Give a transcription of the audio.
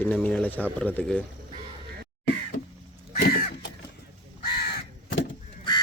சின்ன மீன்களை சாப்பிட்றதுக்கு.